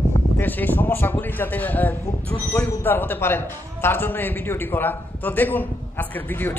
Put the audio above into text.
সেই সমস্যাগুলি যাতে খুব দ্রুতই উদ্ধার হতে পারেন তার জন্য এই ভিডিওটি করা। তো দেখুন আজকের ভিডিওটি।